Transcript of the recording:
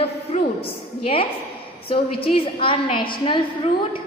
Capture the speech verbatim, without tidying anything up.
Fruits. Yes. So which is our national fruit?